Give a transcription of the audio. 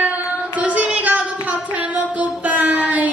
조심히 가고 밥 잘 먹고 바이.